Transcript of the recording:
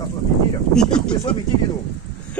As suas mentiras, já começou a mentir de novo.